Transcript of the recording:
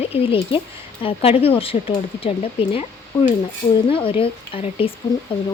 ഇതിലേക്ക് കടുക് കുറച്ച് ഇട്ട് കൊടുത്തിട്ടുണ്ട്. പിന്നെ ഉഴുന്ന് ഒരു അര ടീസ്പൂൺ.